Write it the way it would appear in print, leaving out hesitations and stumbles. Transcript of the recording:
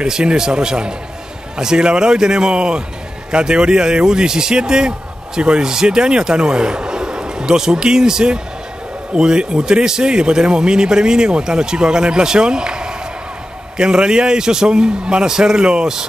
Creciendo y desarrollando. Así que la verdad hoy tenemos categorías de U17, chicos de 17 años hasta 9, 2 U15, U13 y después tenemos mini premini, como están los chicos acá en el playón, que en realidad ellos van a ser los